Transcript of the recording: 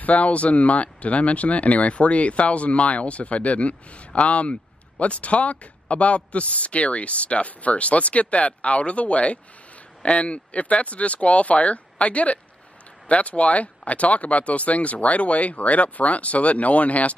Thousand miles. Did I mention that? Anyway, 48,000 miles if I didn't. Let's talk about the scary stuff first. Let's get that out of the way. And if that's a disqualifier, I get it. That's why I talk about those things right away, right up front, so that no one has to